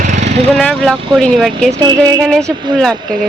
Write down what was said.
ওই জন্য আর ব্লগ করিনি, বাট গেস্ট হাউসের এখানে এসে ফুল আটকে গেছে।